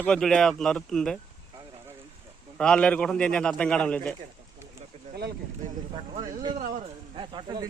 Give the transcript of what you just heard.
కొద్దిగా నరుతుంది, రాళ్ళు ఏరుకోవడం ఏం చేయాలో అర్థం కావడం లేదు.